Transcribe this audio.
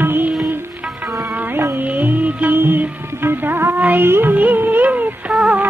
आएगी जुदाई।